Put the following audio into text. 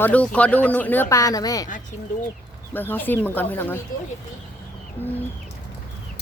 ขอดูเนื้อปลาหน่อยแม่ อ่ะชิมดู เบิ่งเขาซิมมันก่อนพี่น้องเอ้ย